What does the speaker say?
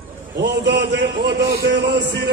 Odavde lansira.